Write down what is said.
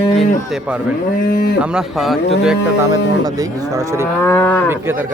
কিনতে পারবেন। আমরা একটু দু একটা দামের ধারণা দিই সরাসরি বিক্রেতার।